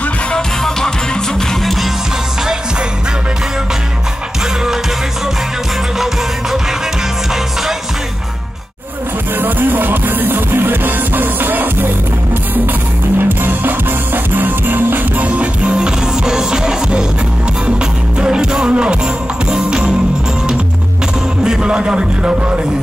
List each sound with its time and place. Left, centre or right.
0.3 s music: centre
9.4 s music: right
13.2 s music: right
15.2 s music: right
18.2 s music: centre
21.5 s music: centre